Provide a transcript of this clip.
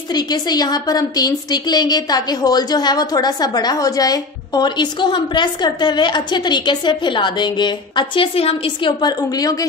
इस तरीके से यहाँ पर हम 3 स्टिक लेंगे ताकि होल जो है वो थोड़ा सा बड़ा हो जाए और इसको हम प्रेस करते हुए अच्छे तरीके से फैला देंगे। अच्छे से हम इसके ऊपर उंगलियों के